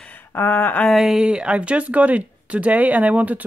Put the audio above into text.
I've just got it today and I wanted to